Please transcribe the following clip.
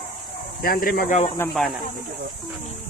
Si Andre maghawak ng bana.